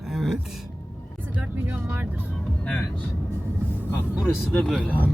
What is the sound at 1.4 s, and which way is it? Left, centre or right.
Speech, right.